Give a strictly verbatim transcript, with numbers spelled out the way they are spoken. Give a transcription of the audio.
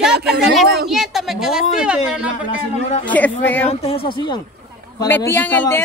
Yo de nacimiento me quedé así, pero no porque la señora, la señora Qué feo. Antes eso hacían. Metían el dedo.